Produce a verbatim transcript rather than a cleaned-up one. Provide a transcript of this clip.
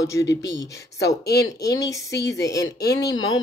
You to be. So in any season, in any moment,